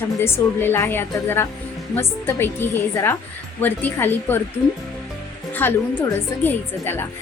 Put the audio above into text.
मध्ये सोडलेलं आहे. आता जरा मस्तपैकी हे जरा वरती खाली परतून हलवून थोडंसं घ्यायचं त्याला.